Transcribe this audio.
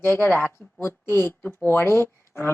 জায়গায় রাখি পরতে একটু পরে।